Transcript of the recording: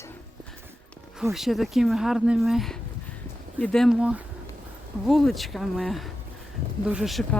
Фу, ще такими гарними йдемо вуличками. Дуже шикарно.